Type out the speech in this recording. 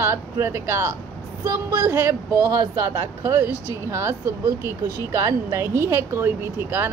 कृतिका। सुंबुल है बहुत ज्यादा खुश। जी हाँ, सुंबुल की खुशी का नहीं है कोई भी ठिकाना।